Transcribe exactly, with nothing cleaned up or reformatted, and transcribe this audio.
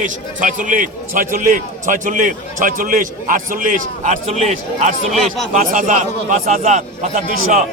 ছয়চল্লিশ, ছয়চল্লিশ, ছয়চল্লিশ, ছয়চল্লিশ, আটচল্লিশ, আটচল্লিশ, আটচল্লিশ, পাঁচ হাজার, পাঁচ হাজার, পাঁচ হাজার দুইশো।